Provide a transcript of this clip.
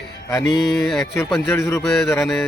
आणि ॲक्च्युअल 45 रुपये दराने.